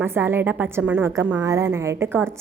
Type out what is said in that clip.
മസാലയുടെ പച്ചമണമൊക്കെ മാറാനായിട്ട് കുറച്ച്.